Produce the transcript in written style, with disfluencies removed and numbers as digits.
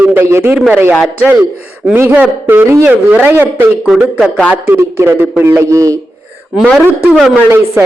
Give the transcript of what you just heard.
இந்த எதிர்மறை ஆற்றல் மிக பெரிய விரயத்தை கொடுக்க காத்திருக்கிறது பிள்ளையே. மருத்துவமனை.